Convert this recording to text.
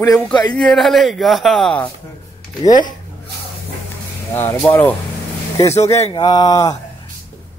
Boleh buka enjin dah leng. Ha. Okey. Ha, nampak tu. Okay, so geng,